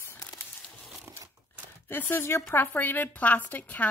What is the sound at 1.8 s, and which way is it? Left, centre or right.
Speech, left.